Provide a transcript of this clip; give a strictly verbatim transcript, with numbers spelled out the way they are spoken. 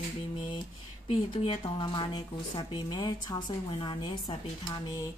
ပေးမယ်။ပြီးသူ့ရဲ့သုံးလက်မနဲ့ကိုဆက်ပေးမယ်။ခြောက်စိတ်ဝင်တာနဲ့ဆက်ပေးထားမယ်။